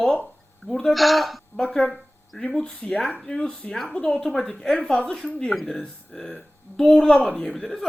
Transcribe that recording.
Burada da bakın remote CN, remote CN, bu da otomatik. En fazla şunu diyebiliriz. Doğrulama diyebiliriz.